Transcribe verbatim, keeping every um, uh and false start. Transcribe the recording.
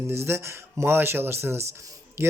Maaş alırsınız.